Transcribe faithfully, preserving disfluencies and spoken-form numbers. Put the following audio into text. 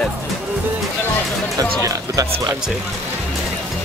Time to get the best way. Time to.